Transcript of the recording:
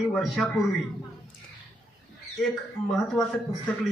वर्षापूर्वी एक महत्त्वाचं पुस्तक.